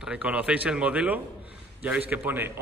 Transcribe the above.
¿Reconocéis el modelo? Ya veis que pone.